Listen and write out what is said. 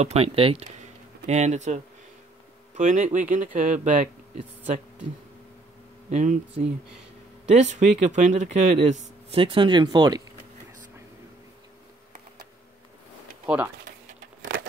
0.8, and it's a 0.8 week in the code back. It's this week a point of the code is 640. Hold on.